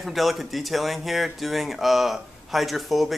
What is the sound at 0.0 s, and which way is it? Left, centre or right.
Speech, centre.